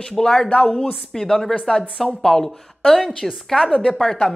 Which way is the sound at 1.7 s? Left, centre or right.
Left.